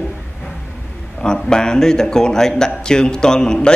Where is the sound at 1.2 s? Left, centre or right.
Centre.